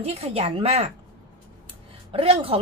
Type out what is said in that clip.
ที่ขยันมาก เรื่องของ